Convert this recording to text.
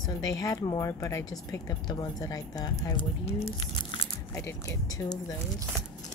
So they had more, but I just picked up the ones that I thought I would use. I did get two of those.